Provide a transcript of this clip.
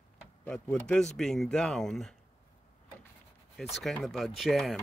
But with this being down, it's kind of a jam.